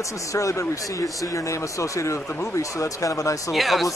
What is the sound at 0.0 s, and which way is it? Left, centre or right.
Speech, left.